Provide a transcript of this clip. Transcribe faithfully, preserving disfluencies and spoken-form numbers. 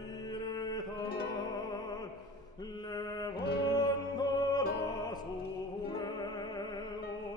Levantará su vuelo.